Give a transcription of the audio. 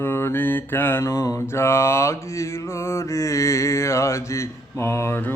কেন জাগিল রে আজি মর্ম।